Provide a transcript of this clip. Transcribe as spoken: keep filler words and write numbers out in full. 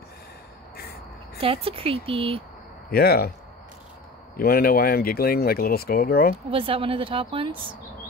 That's a creepy. Yeah. You wanna know why I'm giggling like a little schoolgirl? Was that one of the top ones?